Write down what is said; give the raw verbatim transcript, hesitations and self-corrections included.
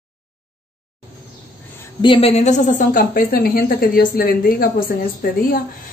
Bienvenidos a Sazón Campestre, mi gente, que Dios le bendiga. Pues en este día.